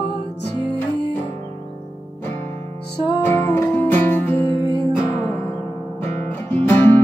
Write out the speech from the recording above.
You here so very long.